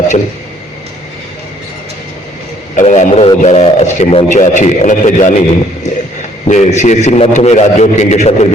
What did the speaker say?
আছেন এবং আমরাও যারা আজকে মঞ্চে আছি অনেকটা জানি যে সিএসসির মাধ্যমে রাজ্য কেন্দ্রীয় সরকার।